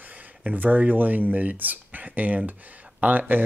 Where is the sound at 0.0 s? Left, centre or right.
Right.